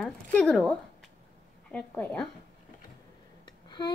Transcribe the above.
색으로 할 거예요.